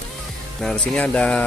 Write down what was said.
Nah, di sini ada